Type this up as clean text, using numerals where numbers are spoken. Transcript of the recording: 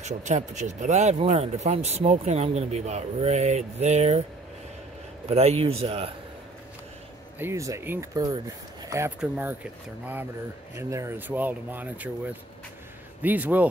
Actual temperatures, but I've learned if I'm smoking, I'm going to be about right there. But I use a Inkbird aftermarket thermometer in there as well to monitor with. These will